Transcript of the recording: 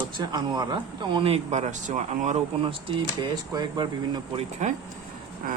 হচ্ছে আনোয়ারা। এটা অনেকবার আসছে। আনোয়ারা উপন্যাসটি বেশ কয়েকবার বিভিন্ন পরীক্ষায়।